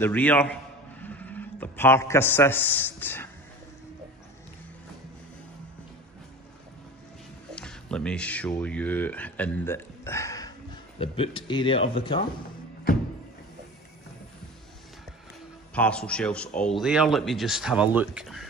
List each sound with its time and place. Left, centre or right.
0.0 s a man's voice: centre
7.5 s speech: centre; by 12.3 s left
15.7 s speech: centre